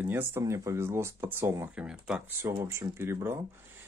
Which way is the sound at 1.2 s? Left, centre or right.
Right.